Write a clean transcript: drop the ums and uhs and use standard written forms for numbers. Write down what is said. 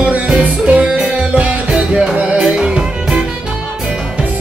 El suelo, ay, ay, ay.